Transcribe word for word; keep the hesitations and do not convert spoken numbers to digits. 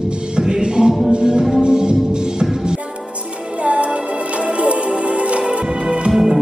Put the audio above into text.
Don't you love again?